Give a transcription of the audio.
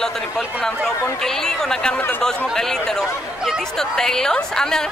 των υπόλοιπων ανθρώπων και λίγο να κάνουμε τον κόσμο καλύτερο. Γιατί στο τέλος, αν δεν